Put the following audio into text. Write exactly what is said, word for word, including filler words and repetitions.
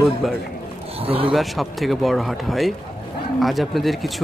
বুধবার, রবিবার সব থেকে বড় হাট হয়। আজ আপনাদের কিছু।